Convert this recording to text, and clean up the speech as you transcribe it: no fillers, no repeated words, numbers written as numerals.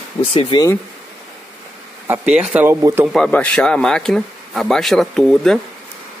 Você vem, aperta lá o botão para baixar a máquina, abaixa ela toda.